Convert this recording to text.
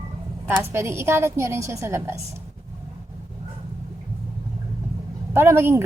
Tapos, pwedeng ikalat nyo rin siya sa labas. Para maging